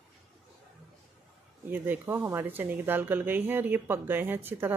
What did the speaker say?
ये देखो हमारी चने की दाल गल गई है और ये पक गए हैं अच्छी तरह।